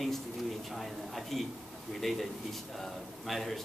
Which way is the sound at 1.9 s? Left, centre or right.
Centre.